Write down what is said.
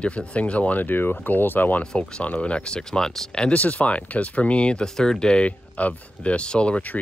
Different things I want to do, goals that I want to focus on over the next 6 months. And this is fine, because for me, the third day of this solo retreat